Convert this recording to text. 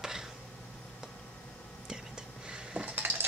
Damn it.